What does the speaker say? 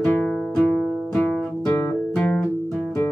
(no speech)